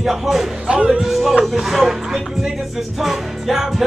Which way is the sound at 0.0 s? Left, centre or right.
Centre.